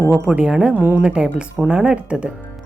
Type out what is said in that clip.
കൂവപ്പൊടിയാണ് 3 table സ്പൂണാണ് എടുത്തത്.